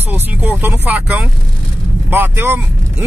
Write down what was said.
Assim, cortou no facão. Bateu.